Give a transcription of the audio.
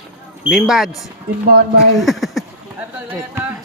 Bimbads. Inbound by.